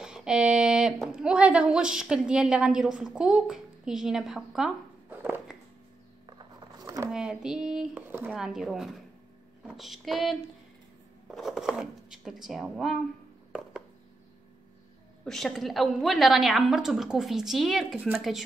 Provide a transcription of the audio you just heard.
وهذا هو الشكل ديال اللي غنديرو في الكوك، كيجينا بحكا. وهذه اللي غنديرو هذا الشكل، هذا الشكل تا هو. والشكل الأول راني عمرته بال confiture كيف ما.